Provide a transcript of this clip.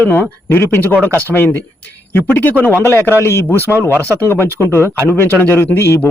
నిరూపించుకోవడం కష్టమైంది. ఇప్పటికీ కొన్ని వందల ఎకరాలు ఈ భూస్వాములు వారసత్వంగా పంచుకుంటూ అనుభవించడం జరుగుతుంది. ఈ.